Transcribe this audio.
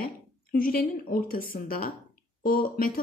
Hücrenin ortasında o.